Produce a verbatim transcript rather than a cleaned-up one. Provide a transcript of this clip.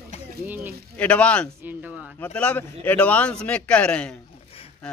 In advance, advance. मतलब advance में कह रहे हैं।